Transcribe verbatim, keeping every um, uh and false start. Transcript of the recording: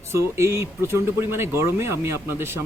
So এই প্রচণ্ড পরিমাণে গরমে আমি আপনাদের সামনে।